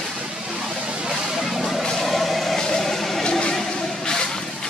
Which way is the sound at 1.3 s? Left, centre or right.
Centre.